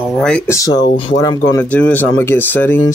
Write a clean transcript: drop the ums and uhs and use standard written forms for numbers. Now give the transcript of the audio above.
Alright, so what I'm going to do is I'm going to get settings.